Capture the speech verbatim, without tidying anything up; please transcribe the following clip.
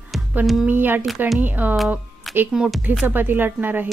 पण मी या ठिकाणी एक मोठी चपाती लाटणार आहे.